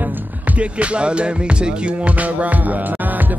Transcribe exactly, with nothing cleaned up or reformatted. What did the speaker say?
Kick it like Uh, let me take you on a ride.